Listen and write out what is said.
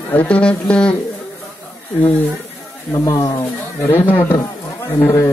Ultimately ಈ ನಮ್ಮ rain water ಅಂದರೆ.